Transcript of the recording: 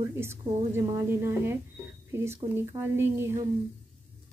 इसको जमा लेना है, फिर इसको निकाल लेंगे हम।